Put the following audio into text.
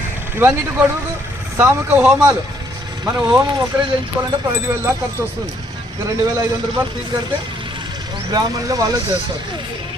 ఇవన్నిటి కూడా సామూహిక హోమాలు. మన హోమం ఒకరే చేయించుకోవాలంటే 10,000 దాకా ఖర్చు వస్తుంది. 2,500 రూపాయలు ఫీజు కడితే బ్రాహ్మణులు వాళ్ళే చేస్తారు.